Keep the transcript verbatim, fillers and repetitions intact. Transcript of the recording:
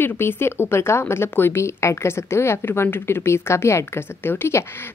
Rupees से ऊपर का मतलब कोई भी ऐड कर सकते हो या फिर one fifty rupees का भी ऐड कर सकते हो, ठीक है।